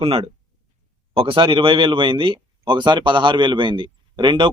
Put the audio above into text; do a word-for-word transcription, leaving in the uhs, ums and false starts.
ఉన్నాడు. ఒకసారి ఇరవై వేలు పోయింది, ఒకసారి పదహారు వేలు పోయింది. రెండో.